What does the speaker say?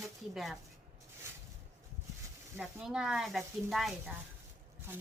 ที่แบบง่ายๆ แบบกินได้จ้ะ